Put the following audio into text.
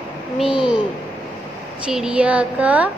मी, चिड़िया का।